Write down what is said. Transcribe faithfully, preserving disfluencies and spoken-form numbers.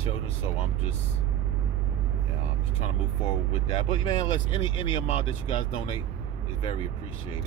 Children, so I'm just, yeah, I'm just trying to move forward with that. But man, listen, any any amount that you guys donate is very appreciated.